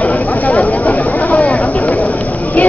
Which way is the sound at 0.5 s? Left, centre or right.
Left.